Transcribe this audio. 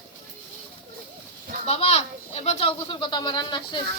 বাবা, এবার যাও গোসল করতে, আমার রান্না শেষ।